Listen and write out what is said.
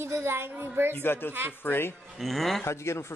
Did Angry Birds. You got those for free? Mm-hmm. How'd you get them for